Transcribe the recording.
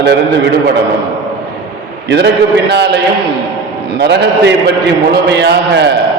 அதிலிருந்து விடுபடணும். இதற்கு பின்னாலேயும் நரகத்தை பற்றி முழுமையாக